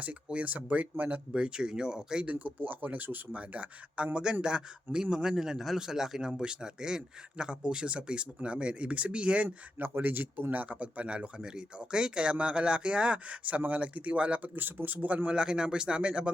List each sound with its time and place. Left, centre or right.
0.4 s speech: right
1.4 s speech: right
2.4 s speech: right
5.4 s speech: centre; by 9.5 s right
9.7 s speech: right
14.5 s speech: right
15.0 s speech: right
15.4 s speech: right